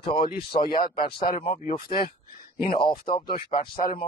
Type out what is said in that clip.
عالی سایت بر سر ما بیفته. این آفتاب داشت بر سر ما.